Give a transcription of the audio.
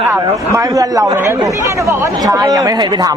ไม่เพื่อนเราเลย ใช่ยังไม่เคยไปถาม